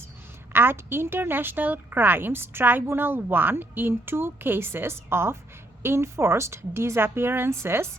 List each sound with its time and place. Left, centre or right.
0.5 s a woman's voice: right